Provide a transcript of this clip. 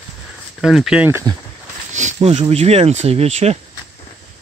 Ten piękny. Może być więcej, wiecie?